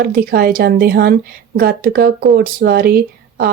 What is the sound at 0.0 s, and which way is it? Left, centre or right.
A woman's voice, right.